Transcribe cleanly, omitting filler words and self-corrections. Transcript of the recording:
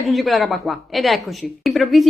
Aggiungi quella roba qua. Ed eccoci. Improvvisi.